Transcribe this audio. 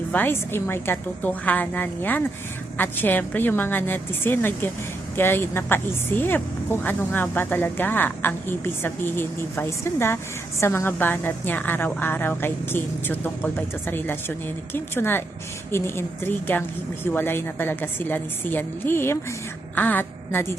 Vice ay may katotohanan yan. At syempre yung mga netizen napaisip kung ano nga ba talaga ang ibig sabihin ni Vice Ganda sa mga banat niya araw-araw kay Kim Chiu. Tungkol ba ito sa relasyon ni Kim Chiu na iniintrigang hiwalay na talaga sila ni Xian Lim at